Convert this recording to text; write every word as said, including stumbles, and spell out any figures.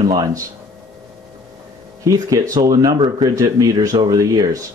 Lines. Heathkit sold a number of grid-tip meters over the years.